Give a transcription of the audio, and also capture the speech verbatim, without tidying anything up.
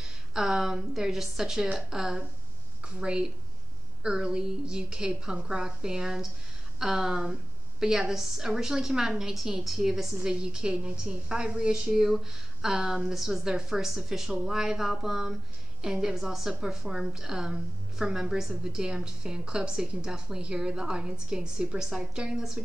Um, they're just such a, a great early U K punk rock band. Um, but yeah, this originally came out in nineteen eighty-two. This is a U K nineteen eighty-five reissue. Um, this was their first official live album, and it was also performed, um, from members of the Damned fan club, so you can definitely hear the audience getting super psyched during this, which